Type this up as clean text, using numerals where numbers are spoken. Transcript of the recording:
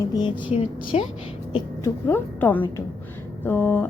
দিয়েছি হচ্ছে এক টুকরো টমেটো। তো।